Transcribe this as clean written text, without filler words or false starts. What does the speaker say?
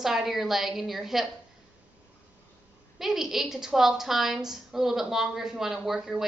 Side of your leg and your hip, maybe 8 to 12 times, a little bit longer if you want to work your way.